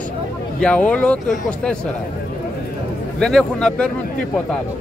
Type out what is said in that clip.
Για όλο το 24. Δεν έχουν να παίρνουν τίποτα άλλο.